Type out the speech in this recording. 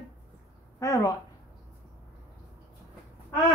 All right.